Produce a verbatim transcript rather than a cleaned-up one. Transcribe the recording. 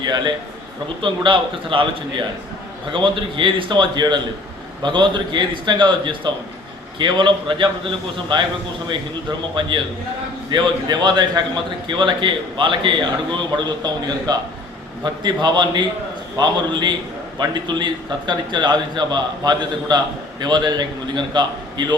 చేయాలి. ప్రభుత్వం కూడా ఒకసారి ఆలోచన చేయాలి. భగవంతుడికి ఏది ఇష్టమో అది చేయడం లేదు, భగవంతుడికి ఏది ఇష్టం కాదో అది చేస్తూ ఉంది. కేవలం ప్రజాప్రతినిధుల కోసం, నాయకుల కోసమే హిందూ ధర్మం పనిచేయదు. దేవ దేవాదాయ శాఖ మాత్రం కేవలకే వాళ్ళకే అడుగు మడుగుతూ ఉంది కనుక భక్తి భావాన్ని, పామరుల్ని, పండితుల్ని సత్కరించే ఆదరించిన బాధ్యత కూడా దేవాదాయ శాఖ ఉంది కనుక ఈ.